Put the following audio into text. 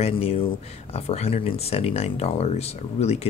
Brand new for $179. A really good